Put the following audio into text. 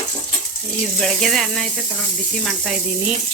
ಇದು ಬೆಳಗ್ಗೆದೇ ಅನ್ನ ಐತೆ, ಸ್ವಲ್ಪ ಬಿಸಿ ಮಾಡ್ತಾ ಇದ್ದೀನಿ.